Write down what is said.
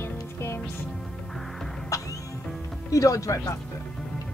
In these games. He dodged right past it.